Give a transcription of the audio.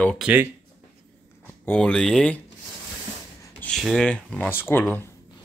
Ok. Ouăle ei și masculul.